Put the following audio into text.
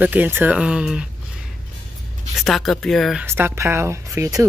Looking to stock up your stockpile for your tube.